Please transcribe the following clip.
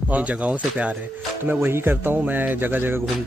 जगहों से प्यार है, तो मैं वही करता हूँ। मैं जगह जगह घूमता।